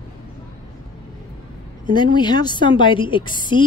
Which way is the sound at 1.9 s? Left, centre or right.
Centre.